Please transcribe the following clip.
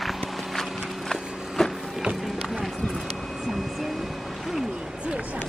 抢先为你介绍。